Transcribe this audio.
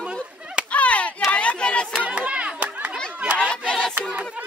Ya.